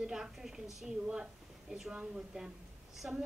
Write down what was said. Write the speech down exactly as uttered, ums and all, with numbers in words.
The doctors can see what is wrong with them. Some.